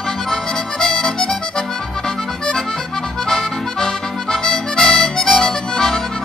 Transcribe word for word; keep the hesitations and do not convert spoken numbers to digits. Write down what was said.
(no speech)